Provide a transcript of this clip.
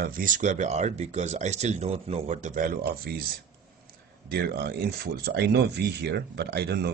V square by R, because I still don't know what the value of V is there in full. So I know V here, but I don't know.